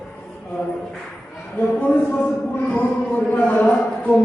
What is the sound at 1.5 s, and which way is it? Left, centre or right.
Speech, left.